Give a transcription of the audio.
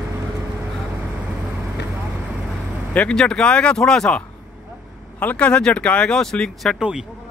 एक झटका आएगा थोड़ा सा, हल्का सा झटका आएगा और स्लिंग सेट होगी।